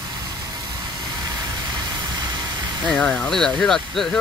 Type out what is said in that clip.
Hang on, look at that. Here.